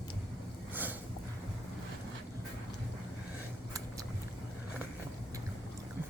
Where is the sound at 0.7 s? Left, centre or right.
Centre.